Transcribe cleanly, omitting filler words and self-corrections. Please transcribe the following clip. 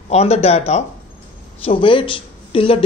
on the data. So wait till the